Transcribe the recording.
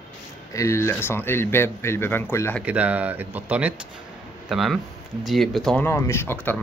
البيبان كلها كده اتبطنت. تمام، دي بطانة مش أكتر.